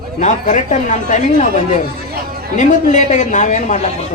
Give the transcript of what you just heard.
ನಾವು correct time, ನಮ್ಮ timing ನಾವು ಬಂದೇವ್ರಿ. ನಿಮ್ಮದು ಲೇಟ್ ಆಗ್ಯದ, ನಾವೇನು ಮಾಡ್ಲಾಕ ಬರ್ತದೆ?